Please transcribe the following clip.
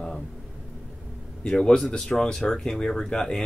You know, it wasn't the strongest hurricane we ever got.